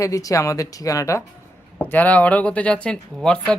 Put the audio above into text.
দিচ্ছি আমাদের ঠিকানাটা। যারা অর্ডার করতে যাচ্ছেন হোয়াটসঅ্যাপ।